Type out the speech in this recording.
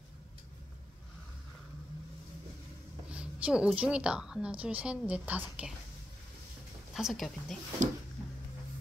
지금 5중이다. 하나, 둘, 셋, 넷, 다섯 개. 다섯 겹인데?